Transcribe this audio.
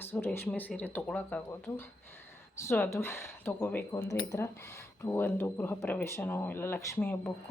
So ರೇಷ್ಮೆ ಸೀರೆ ತೊಗೊಳಕ್ಕಾಗೋದು. So ಅದು ತೊಗೋಬೇಕು ಅಂದರೆ ಈ ಥರ ಒಂದು ಗೃಹ ಪ್ರವೇಶನೋ ಇಲ್ಲ ಲಕ್ಷ್ಮೀ ಹಬ್ಬಕ್ಕೋ.